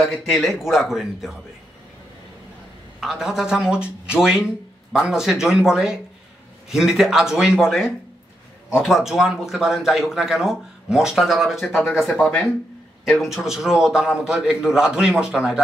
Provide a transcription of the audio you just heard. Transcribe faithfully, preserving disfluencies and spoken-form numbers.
এটাকে তেলে গুঁড়া করে নিতে হবে। আধা চা চামচ জৈন, বাংলাদেশে জৈন বলে, হিন্দিতে আজওইন বলে, অথবা জোয়ান বলতে পারেন, যাই হোক না কেন, মশলা যারা বেচে তাদের কাছে পাবেন। এরকম ছোট ছোট দানার মতো, এটা কিন্তু রাঁধুনি মশলা না, এটা।